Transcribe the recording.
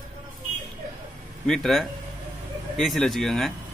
மீட்டரை ஏசியில் வச்சுக்கோங்க.